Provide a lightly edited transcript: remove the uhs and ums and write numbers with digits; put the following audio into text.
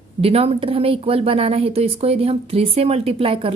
Denominator हमें equal बनाना है तो इसको यदि हम 3 से मल्टीप्लाई कर।